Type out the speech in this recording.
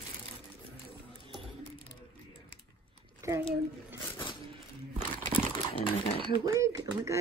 Dragon. And I got her wig. Oh my god.